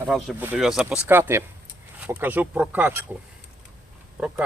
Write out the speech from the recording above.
Раз же буду його запускати, покажу прокачку.